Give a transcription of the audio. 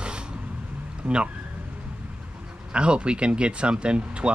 No. I hope we can get something. 12.